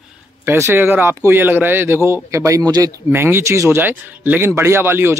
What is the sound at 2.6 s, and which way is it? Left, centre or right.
Speech, right.